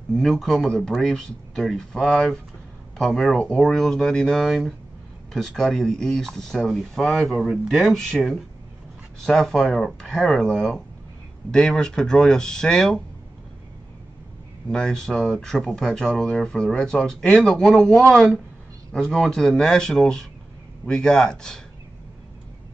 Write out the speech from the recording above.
Newcomb of the Braves to 35. Palmeiro Orioles 99. Piscotty of the A's to 75. A redemption Sapphire Parallel. Devers Pedroia Sale. Nice triple patch auto there for the Red Sox. And the 101. Let's go into the Nationals. We got